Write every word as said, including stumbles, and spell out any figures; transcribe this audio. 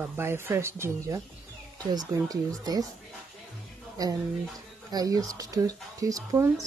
Buy fresh ginger. Just going to use this, and I used two teaspoons.